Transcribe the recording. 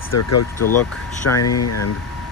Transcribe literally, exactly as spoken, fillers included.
Their coats to look shiny and